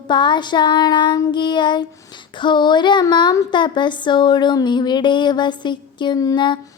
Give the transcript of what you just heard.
പാഷാണാംഗിയായി ഘോരമാം തപസ്സോടും ഇവിടെ വസിക്കുന്ന.